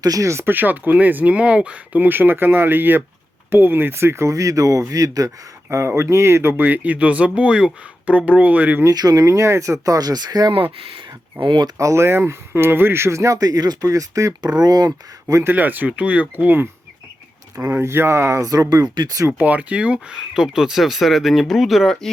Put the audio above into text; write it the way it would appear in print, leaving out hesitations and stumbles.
Точніше, спочатку не знімав, тому що на каналі є повний цикл відео від однієї доби і до забою про бройлерів. Нічого не міняється, та же схема. От, але вирішив зняти і розповісти про вентиляцію, ту, яку я зробив під цю партію. Тобто це всередині брудера і